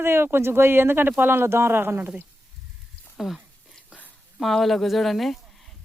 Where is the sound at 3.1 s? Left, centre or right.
Centre.